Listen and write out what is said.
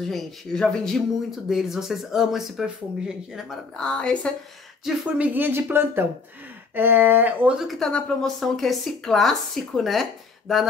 Gente, eu já vendi muito deles, vocês amam esse perfume, gente. Ele é maravilhoso. Ah, esse é de formiguinha de plantão. Outro que tá na promoção, que é esse clássico, né? Da